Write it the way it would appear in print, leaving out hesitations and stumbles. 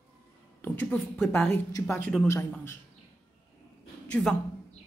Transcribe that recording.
Donc tu peux préparer, tu pars, tu donnes aux gens, ils mangent. Tu vends.